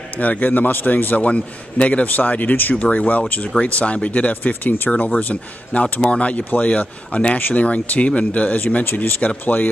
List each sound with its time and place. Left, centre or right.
0.2 s a man's voice: left